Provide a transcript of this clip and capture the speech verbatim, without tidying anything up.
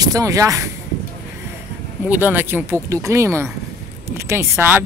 Estão já mudando aqui um pouco do clima. E quem sabe.